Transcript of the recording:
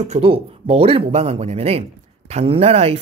도 뭐를 모방한 거냐면은 당나라의.